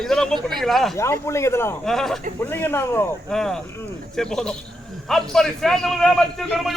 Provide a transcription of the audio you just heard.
இதெல்லாம் உங்க பிள்ளைங்களா? ஏன் பிள்ளைங்க இதெல்லாம்? பிள்ளைங்க நாங்க. சரி போதும். அப்படி சேர்ந்த கிராமத்தில் பெருமை.